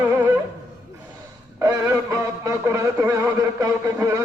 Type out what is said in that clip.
মাফ না করে তুমি আমাদের কাউকে ফেরত।